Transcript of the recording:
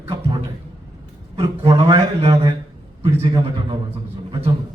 ഒക്കെ പോട്ടെ, ഒരു കൊടവയറില്ലാതെ പിടിച്ചേക്കാൻ പറ്റണ്ടോ സംബന്ധിച്ചോളൂ പറ്റുള്ളൂ.